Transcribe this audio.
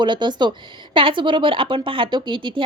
बोलत असतो. त्याचबरोबर आपण पाहतो की तिथे.